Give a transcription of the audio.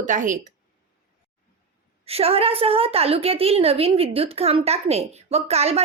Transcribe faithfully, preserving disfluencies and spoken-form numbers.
आहेत. शहरासह तालुक्यातील नवीन विद्युत खांब टाकणे व कालबाह्य.